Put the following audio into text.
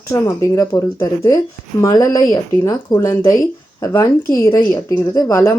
அப்படிங்கிற பொருள் தருது. மழலை அப்படின்னா குழந்தை. வன்கீரை அப்படிங்கிறது வளம்.